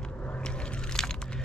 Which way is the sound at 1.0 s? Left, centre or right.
Centre.